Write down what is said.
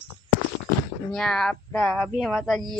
ત્યાં આપણા અભય માતાજી.